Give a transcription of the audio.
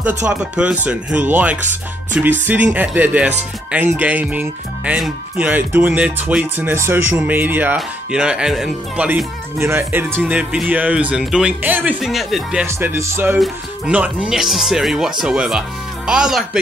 The type of person who likes to be sitting at their desk and gaming and, you know, doing their tweets and their social media, you know, and bloody, you know, editing their videos and doing everything at their desk that is so not necessary whatsoever. I like being